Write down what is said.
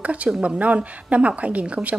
Các trường mầm non năm học 2019.